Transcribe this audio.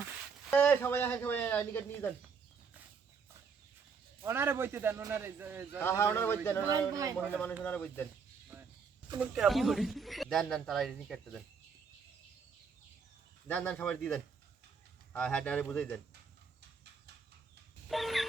সবাই আহেন, সবাই আইডি কার্ড নিয়ে যান। ওনারে বইতে দেন, ওনারে। হ্যাঁ হ্যাঁ, ওনারা বইতে দেন, ওনারা মহিলা মানুষ, ওনারা বইতে দেন। দেন দেন, তারা আইডি কার্ডটা দেন, দেন দেন, সবাই দিয়ে দেন। হ্যাঁ হ্যাঁ, ডারে বুঝাই দেন।